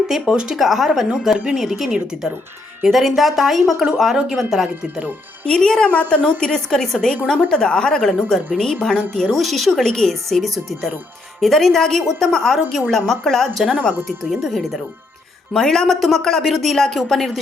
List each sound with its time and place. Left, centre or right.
0.1 s a woman's voice: centre
5.5 s a woman's voice: centre
5.9 s a woman's voice: left
6.4 s a woman's voice: centre
15.5 s a woman's voice: centre
16.0 s a woman's voice: centre
16.5 s a woman's voice: centre
16.7 s a woman's voice: centre